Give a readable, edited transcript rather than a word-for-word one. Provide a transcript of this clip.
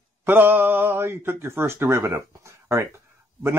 Ta-da! You took your first derivative. All right, but